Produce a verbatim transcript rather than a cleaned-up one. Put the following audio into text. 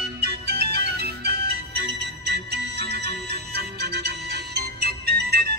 (no speech)